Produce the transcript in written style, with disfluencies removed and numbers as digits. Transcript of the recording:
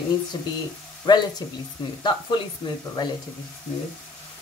It needs to be relatively smooth, not fully smooth, but relatively smooth.